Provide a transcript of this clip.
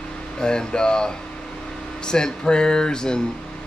And sent prayers and